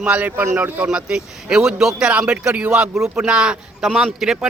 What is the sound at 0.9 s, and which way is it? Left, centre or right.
Speech, centre.